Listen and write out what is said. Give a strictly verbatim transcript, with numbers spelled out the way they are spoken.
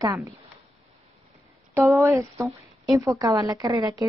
Cambio. Todo esto enfocaba la carrera que